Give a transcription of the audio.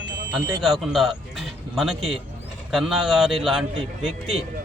అంతేకాకుండా మనకి కన్నాగారి లాంటి వ్యక్తి.